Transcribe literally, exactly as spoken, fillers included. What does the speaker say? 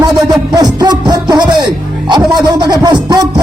আমাদেরকে প্রস্তুত থাকতে হবে, আপনার জনতাকে প্রস্তুত।